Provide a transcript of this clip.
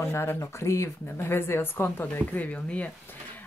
On naravno kriv, nema veze jel skonto da je kriv ili nije.